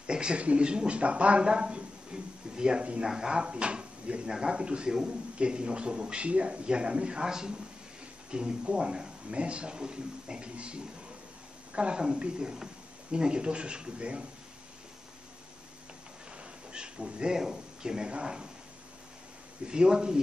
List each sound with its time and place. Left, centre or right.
0.0 s a woman's voice: centre
16.7 s speech: centre
19.7 s a woman's voice: centre